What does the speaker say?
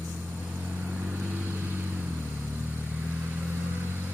(no speech)